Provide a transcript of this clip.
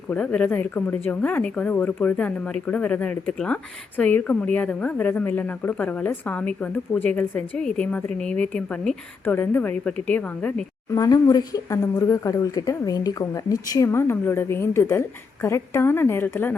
கூட விரதம் இருக்க முடிஞ்சவங்க அன்றைக்கி வந்து ஒரு பொழுது அந்த மாதிரி கூட விரதம் எடுத்துக்கலாம். ஸோ இருக்க முடியாதவங்க விரதம் இல்லைன்னா கூட பரவாயில்ல, சுவாமிக்கு வந்து பூஜைகள் செஞ்சு இதே மாதிரி நெய்வேத்தியம் பண்ணி தொடர்ந்து வழிபட்டுட்டே வாங்க. மனமுருகி அந்த முருக கடவுள்கிட்ட வேண்டிக்கோங்க. நிச்சயமாக நம்மளோட வேண்டுதல் கரெக்டான நேரத்தில்.